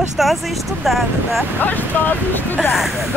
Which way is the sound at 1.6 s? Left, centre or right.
Left.